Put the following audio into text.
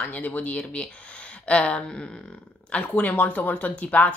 Devo dirvi. Alcune molto molto antipatiche.